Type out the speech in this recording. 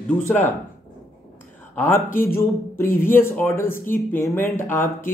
दूसरा, आपके जो प्रीवियस ऑर्डर्स की पेमेंट आपके